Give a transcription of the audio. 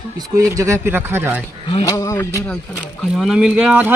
इसको एक जगह पे रखा जाए। हाँ। आओ आओ, इधर आओ, इधर आओ। खजाना मिल गया आधा।